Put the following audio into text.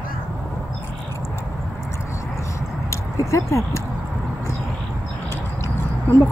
พริกแซ่บๆ มันบ่